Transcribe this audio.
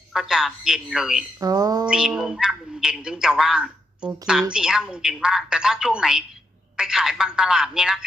ก็จะเย็นเลย อ๋อ 4 โมง 5 โมงเย็นถึงจะว่าง โอเค 3 4 5 โมงเย็นว่าง แต่ถ้าช่วงไหนไปขายบางตลาดนี่นะ